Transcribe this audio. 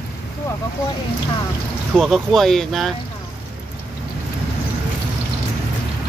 ถั่วก็คั่วเองค่ะ ถั่วก็คั่วเองนะ ใช่ค่ะ